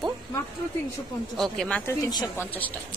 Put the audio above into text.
মাত্র 350। ওকে, মাত্র 350 টাকা।